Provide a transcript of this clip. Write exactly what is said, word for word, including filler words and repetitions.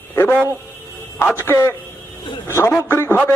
এবং আজকে সামগ্রিকভাবে।